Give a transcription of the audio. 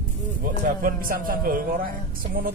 Mbok babon pisan-pisan ora semono.